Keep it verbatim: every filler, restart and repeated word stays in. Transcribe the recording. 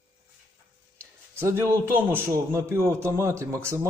Все діло в тому, що в напівавтоматі максимально.